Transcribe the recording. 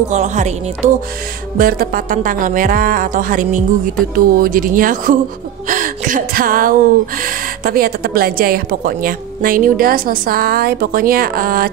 Kalau hari ini tuh bertepatan tanggal merah atau hari Minggu gitu tuh, jadinya aku gak tahu. Tapi ya tetap belanja ya pokoknya. Nah ini udah selesai pokoknya.